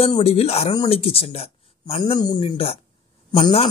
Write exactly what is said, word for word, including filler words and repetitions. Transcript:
வடிவில் அரண்மனைக்கு சென்றார். மன்னன் முன் நின்றார். மன்னா.